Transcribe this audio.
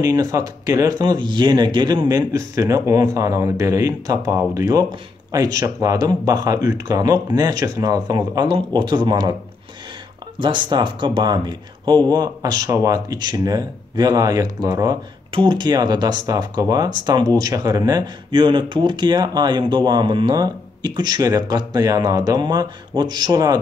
Satyp gelersiňiz, ýene geliň, men üstüne 10 sanyny bereýin, tapawudy ýok. Aýtjak zadym, baha üýtgänok, näçesini alsaňyz alyň, 30 manat. Dostawka bamy? Hawa, Aşgabat içine, welaýatlara, Türkiýede dostawka bar, Stambul şäherine, ýöne Türkiýä aýyň dowamynda 2-3 gezek gatnaýan adam bar. Ot şol.